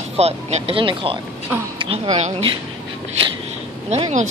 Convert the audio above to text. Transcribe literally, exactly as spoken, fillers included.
Fuck, it's in the car. Oh. I don't know. They're not gonna.